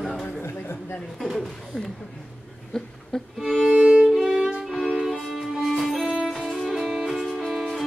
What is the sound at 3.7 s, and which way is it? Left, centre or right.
Violin, right.